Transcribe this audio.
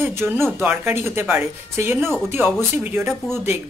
জন্য দরকারি হতে পারে, সেই জন্য অতি অবশ্যই ভিডিওটা পুরো দেখবে।